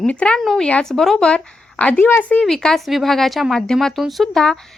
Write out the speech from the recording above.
मित्रांनो, याचबरोबर आदिवासी विकास विभागाच्या माध्यमातून सुद्धा.